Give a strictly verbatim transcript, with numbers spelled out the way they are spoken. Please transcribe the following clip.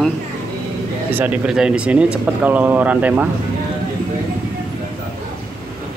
Bisa dikerjain di sini cepat kalau rantai mah.